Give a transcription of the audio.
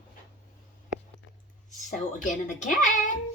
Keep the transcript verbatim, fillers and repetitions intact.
So again and again.